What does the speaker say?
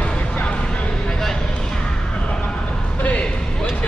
还在。对，完全。